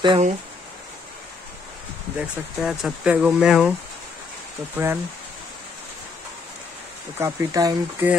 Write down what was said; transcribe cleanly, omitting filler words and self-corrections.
पे हूँ, देख सकते हैं छत पे रूम में हूँ। तो फ्रेंड, तो काफ़ी टाइम के।